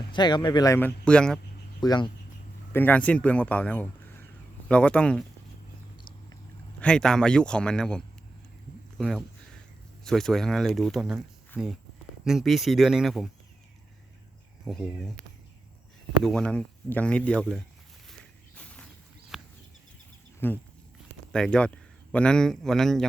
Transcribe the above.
ใช่ครับไม่เป็นไรมันเปลืองครับ เปลือง เป็นการสิ้นเปลืองเปล่าๆนะผม เราก็ต้อง ให้ตามอายุของมันนะผม ดูนะครับ สวยๆทั้งนั้นเลยดูต้นนั้น นี่1 ปี 4 เดือนเองนะผม โอ้โห ดูวันนั้นยังนิดเดียวเลย นี่ แตกยอด วันนั้นยัง